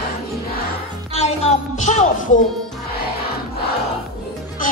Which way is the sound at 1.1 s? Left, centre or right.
Centre.